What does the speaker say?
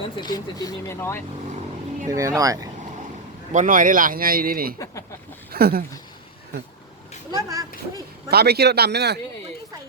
เหมือนเสียติมเสียติมมีเมียน้อย นี่แม่น้อย บ่น้อยได้ล่ะใหญ่ดีนี่ รถมาเฮ้ย พาไปขี่รถดำนี่นะ วันนี้ใส่